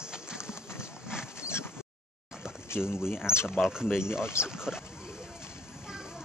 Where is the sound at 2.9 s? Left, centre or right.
Left.